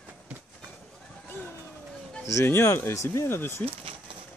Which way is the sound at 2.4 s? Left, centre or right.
Left.